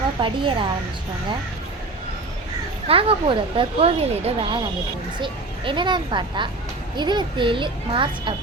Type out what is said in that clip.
படியேற ஆரம்பிச்சிட்டோங்க. நாங்கள் போகிறப்ப கோவில் ஏதோ வேலை நடந்துட்டு இருந்துச்சு. என்னடான்னு பார்த்தா 27 மார்ச்.